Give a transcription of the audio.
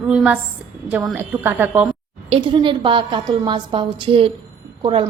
রুই মাছ যেমন একটু কাটা কম এই ধরনের, বা কাতল মাছ বা হচ্ছে কোরাল।